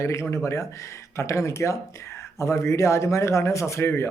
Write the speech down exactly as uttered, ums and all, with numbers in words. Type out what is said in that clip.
ആഗ്രഹിക്കാൻ വേണ്ടി പറയാം, കട്ടക്ക് നിൽക്കുക. അപ്പോൾ വീഡിയോ ആദ്യമായി കാണുക, സബ്സ്ക്രൈബ് ചെയ്യുക.